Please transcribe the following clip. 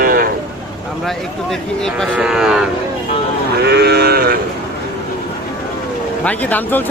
আমরা একটু দেখি এই পাশে। ভাই, কি দাম চলছে?